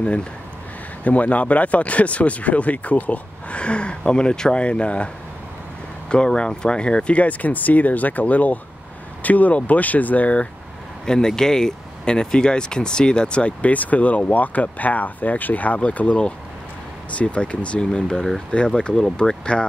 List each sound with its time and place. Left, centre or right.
0.0 s speech: left
11.1 s speech: centre